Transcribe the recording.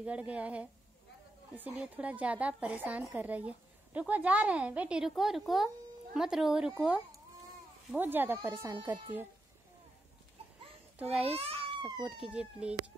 बिगड़ गया है, इसलिए थोड़ा ज़्यादा परेशान कर रही है। रुको, जा रहे हैं बेटी, रुको रुको, मत रो, रुको, बहुत ज़्यादा परेशान करती है। तो गाइस सपोर्ट कीजिए प्लीज़।